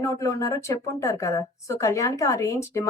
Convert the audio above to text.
Note లో ఉన్నారో చెప్పుంటారు కదా. సో కళ్యాణ్కి ఆ రేంజ్.